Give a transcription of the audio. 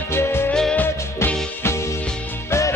Yet.